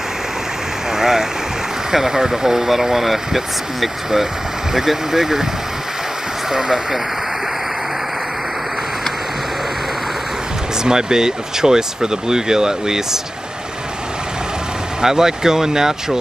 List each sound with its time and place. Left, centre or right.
0.9 s stream: centre
1.9 s speech: centre
6.5 s speech: centre
10.8 s speech: right
15.0 s speech: centre